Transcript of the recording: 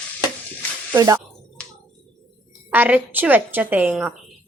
ഇടാം. അരച്ചു വെച്ച തേങ്ങ.